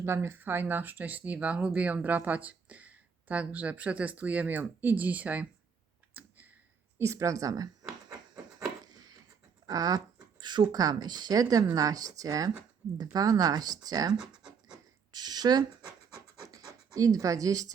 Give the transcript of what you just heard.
Dla mnie fajna, szczęśliwa, lubię ją drapać. Także przetestujemy ją i dzisiaj i sprawdzamy. A szukamy 17, 12, 3 i 20.